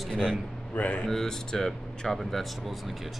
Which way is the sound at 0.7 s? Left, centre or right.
Left.